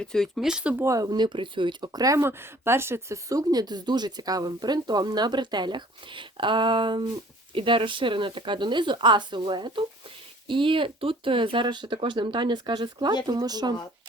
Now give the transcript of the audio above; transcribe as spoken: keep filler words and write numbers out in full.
Працюють між собою, вони працюють окремо. Перше, це сукня з дуже цікавим принтом на бретелях. Ем, іде розширена така донизу, а силуету. І тут е, зараз ще також нам Таня скаже склад, Є тому що підклад.